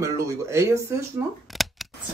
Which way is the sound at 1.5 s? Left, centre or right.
Centre.